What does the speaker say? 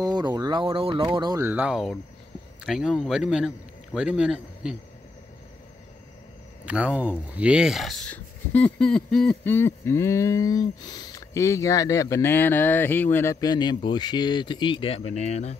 Oh, Lord, oh, Lord, oh, Lord. Hang on, wait a minute. Wait a minute. Oh, yes. He got that banana. He went up in them bushes to eat that banana.